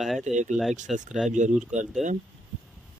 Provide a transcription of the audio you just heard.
है तो एक लाइक सब्सक्राइब जरूर कर दें।